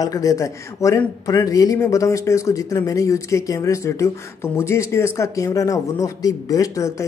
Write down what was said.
कर देता है। और in friend really मैं बताऊँ इस डिवाइस को जितना मैंने यूज किया कैमरे से तो मुझे इस डिवाइस का कैमरा ना one of the best लगता है।